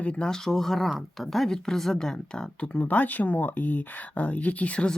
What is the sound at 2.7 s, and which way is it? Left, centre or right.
Speech, left.